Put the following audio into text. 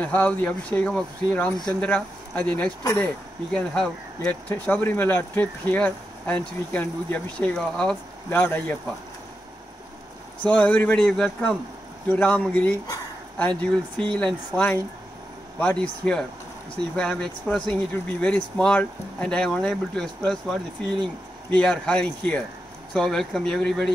Have the Abhishekam of Sri Ramchandra, and the next day we can have a Sabarimala trip here and we can do the Abhisheka of Lord Ayyappa. So everybody welcome to Ramagiri, and you will feel and find what is here. So if I am expressing, it will be very small and I am unable to express what the feeling we are having here. So welcome everybody.